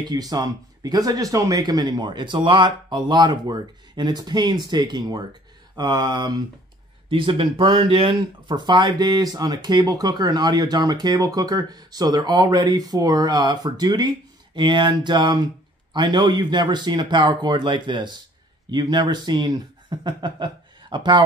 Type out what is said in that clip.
You some, because I just don't make them anymore. It's a lot of work, and it's painstaking work. These have been burned in for 5 days on a cable cooker, an Audiodharma cable cooker, so they're all ready for duty. And I know you've never seen a power cord like this. You've never seen a power